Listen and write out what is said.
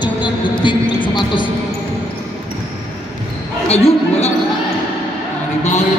Jordan, gunting ang sapatos. Ayun, wala. Rebound.